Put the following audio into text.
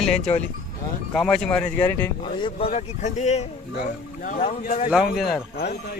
यांच्यावाली कामाची मारण्याची गॅरंटी. हे बघा की खंडे. बरं, लावून देणार.